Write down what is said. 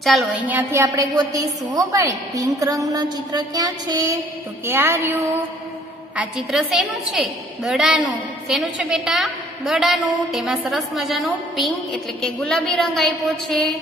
ચાલો, અહીંયાથી આપણે ગોતીશું હો ભાઈ. પિંક રંગનું ચિત્ર ક્યાં છે? તો કે આ રહ્યું. આ ચિત્ર શેનું છે? દડાનું. શેનું છે બેટા? દડાનું. તેમાં સરસ મજાનો પિંક એટલે કે ગુલાબી રંગ આપ્યો છે.